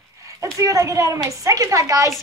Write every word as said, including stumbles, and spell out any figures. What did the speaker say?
Let's see what I get out of my second pack, guys.